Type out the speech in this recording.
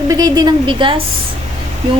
Nagbigay din ng bigas. Yung